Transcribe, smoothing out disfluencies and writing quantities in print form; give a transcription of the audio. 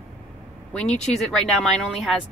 When you choose it right now, mine only has